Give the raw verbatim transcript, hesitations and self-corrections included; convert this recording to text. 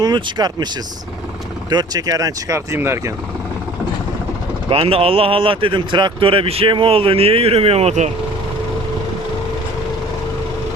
Çıkartmışız. Dört çekerden çıkartayım derken. Ben de Allah Allah dedim, traktöre bir şey mi oldu? Niye yürümüyor motor?